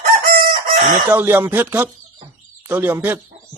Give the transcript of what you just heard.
ทีนี้เจ้าเหลี่ยมเพชรครับ เจ้าเหลี่ยมเพชร